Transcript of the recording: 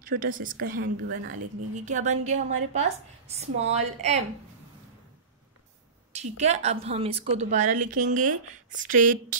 छोटा सा इसका हैंड भी बना लेंगे। ये क्या बन गया हमारे पास? Small M. ठीक है, अब हम इसको दोबारा लिखेंगे स्ट्रेट।